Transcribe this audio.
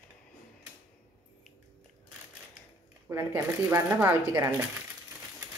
ඔයගොල්ලන්ට කැමති වර්ණ පාවිච්චි කරන්න.